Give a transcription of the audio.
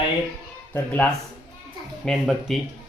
आहेत तर ग्लास, मेणबत्ती.